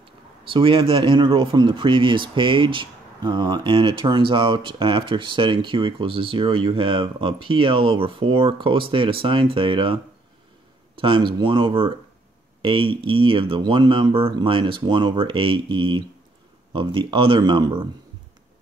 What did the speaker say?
So we have that integral from the previous page, and it turns out after setting q equals to 0, you have a PL over 4 cos theta sine theta times 1 over AE of the one member minus 1 over AE of the other member.